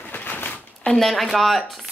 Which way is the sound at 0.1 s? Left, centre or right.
Left.